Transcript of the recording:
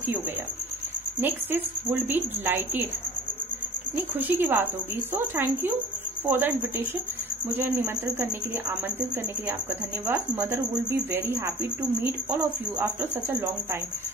दुखी हो गया। Next is will be delighted, कितनी खुशी की बात होगी। So thank you for the invitation, मुझे निमंत्रण करने के लिए, आमंत्रित करने के लिए आपका धन्यवाद। Mother will be very happy to meet all of you after such a long time.